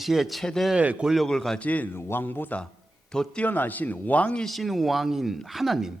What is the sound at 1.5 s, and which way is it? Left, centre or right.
Speech, left.